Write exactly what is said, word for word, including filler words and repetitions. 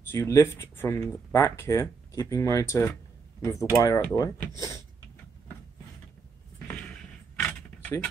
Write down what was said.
So you lift from the back here, keeping in mind to move the wire out of the way. See?